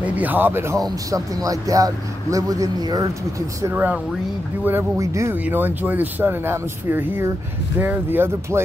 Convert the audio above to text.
Maybe hobbit homes, something like that. Live within the earth. We can sit around, read, do whatever we do. You know, enjoy the sun and atmosphere here, there, the other place.